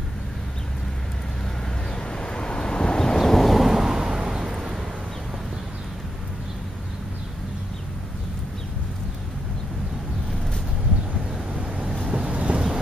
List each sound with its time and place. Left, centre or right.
2.0 s vehicle: left; by 4.7 s centre
11.5 s waves: right